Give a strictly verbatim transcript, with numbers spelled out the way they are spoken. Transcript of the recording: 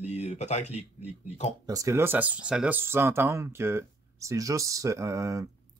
Les, peut-être les, les, les Parce que là, ça, ça laisse sous-entendre que c'est juste un,